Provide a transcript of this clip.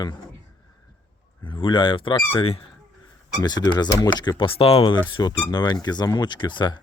Гуляє в тракторі. Ми сюди вже замочки поставили, все, тут новенькі замочки, все.